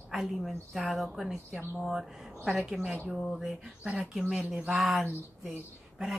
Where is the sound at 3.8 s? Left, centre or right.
Right.